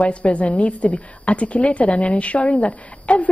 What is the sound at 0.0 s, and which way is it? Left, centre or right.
A woman's voice, left.